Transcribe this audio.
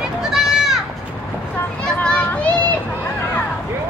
예쁘다!